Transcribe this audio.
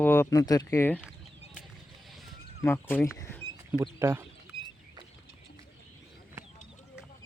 আপনাদেরকে মাকই, ভুট্টা।